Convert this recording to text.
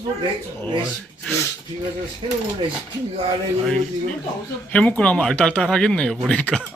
레시피가 저 새로운 레시피가 안에 그리고 지금 해먹고 나면 알딸딸하겠네요, 보니까.